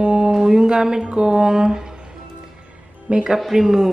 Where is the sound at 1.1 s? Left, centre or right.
Right.